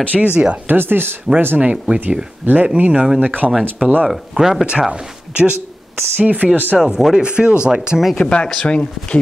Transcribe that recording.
Much easier. Does this resonate with you? Let me know in the comments below. Grab a towel. Just see for yourself what it feels like to make a backswing.